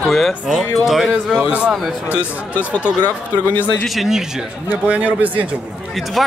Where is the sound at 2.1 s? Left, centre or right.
Left.